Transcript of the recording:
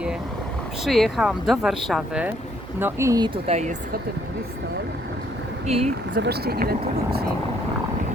Przyjechałam do Warszawy, no i tutaj jest hotel Bristol i zobaczcie, ile tu ludzi.